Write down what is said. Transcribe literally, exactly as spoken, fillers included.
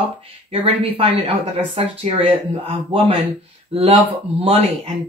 You're going to be finding out that a Sagittarian uh, woman love money and